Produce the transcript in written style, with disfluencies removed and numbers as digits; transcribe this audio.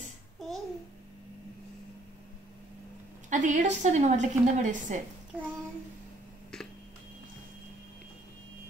అది ఏడుస్తుంది నువ్వు అట్లా కింద పడేస్తే.